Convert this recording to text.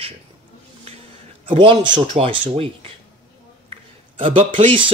Once or twice a week. But please.